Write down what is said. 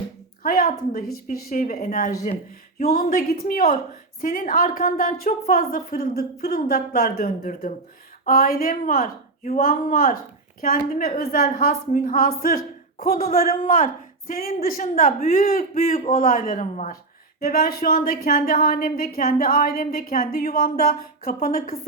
Hayatımda hiçbir şey ve enerjim yolunda gitmiyor. Senin arkandan çok fazla fırıldaklar döndürdüm. Ailem var, yuvam var, kendime özel has münhasır konularım var. Senin dışında büyük büyük olaylarım var. Ve ben şu anda kendi hanemde, kendi ailemde, kendi yuvamda kapana kısıldım.